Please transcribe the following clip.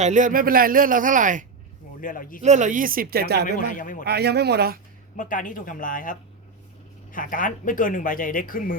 จ่ายเลือดไม่เป็นไรเลือดเราเท่าไหร่ โอ้เลือดเรา20 เลือดเรา20จ่ายไป ยังไม่หมด ไหม ยังไม่หมด อ่ะยังไม่หมดเหรอ เมื่อการนี้ถูกทำลายครับ หาการ์ดไม่เกินหนึ่งใบใจได้ขึ้นมือ